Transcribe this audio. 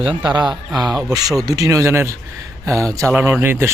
তারা অবশ্য দুটি নৌযানের চালানোর নির্দেশ।